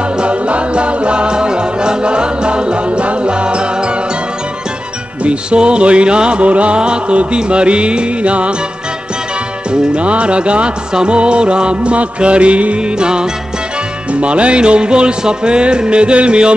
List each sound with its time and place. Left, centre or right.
0.2 s music: right
5.2 s music: right
9.7 s music: right